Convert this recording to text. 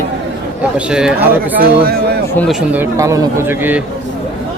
এপাশে আরো কিছু সুন্দর সুন্দর পালন উপযোগী।